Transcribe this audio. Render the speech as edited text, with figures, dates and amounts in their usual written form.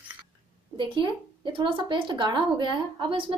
देखिए ये थोड़ा सा पेस्ट गाढ़ा हो गया है। अब इसमें